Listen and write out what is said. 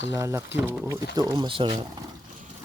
Lalaki, oo. Ito, oh, masarap.